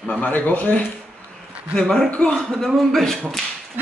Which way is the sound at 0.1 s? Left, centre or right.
Left.